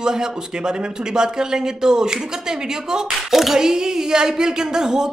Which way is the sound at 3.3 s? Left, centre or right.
Centre.